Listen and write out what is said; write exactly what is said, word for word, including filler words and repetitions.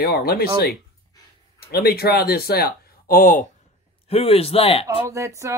Are. Let me oh. see. Let me try this out. Oh, who is that? Oh, that's uh.